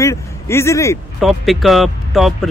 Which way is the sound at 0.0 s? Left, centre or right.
Centre.